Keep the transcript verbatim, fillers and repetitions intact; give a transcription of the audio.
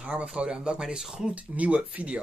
Harmen Frodo en welkom bij deze gloednieuwe video.